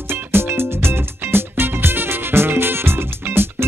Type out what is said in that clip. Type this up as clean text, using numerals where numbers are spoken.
(no speech)